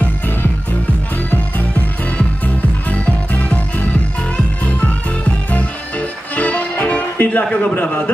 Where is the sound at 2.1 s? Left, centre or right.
Left.